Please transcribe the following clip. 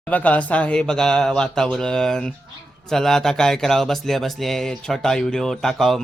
बघा, असं आहे बघा वातावरण. चला, आता काय करावं, बसले बसले एक छोटा व्हिडिओ टाकावं.